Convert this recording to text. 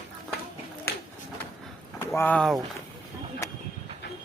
Wow.